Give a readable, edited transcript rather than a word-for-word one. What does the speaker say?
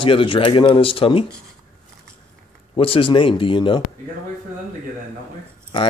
He's got a dragon on his tummy. What's his name? Do you know? We gotta wait for them to get in, don't we?